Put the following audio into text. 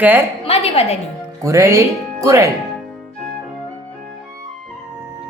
மதிவதனி. குரலில் குரல்.